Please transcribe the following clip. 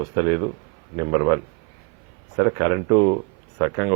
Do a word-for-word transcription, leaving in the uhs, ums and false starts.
వస్తలేదు, number one. సరే, current సక్కంగా.